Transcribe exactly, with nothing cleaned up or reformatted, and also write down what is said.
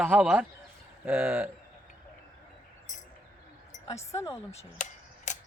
Daha var. Ee, Açsana oğlum şeyi.